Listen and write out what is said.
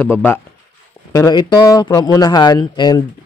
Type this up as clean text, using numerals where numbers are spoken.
Baba. Pero ito from unahan and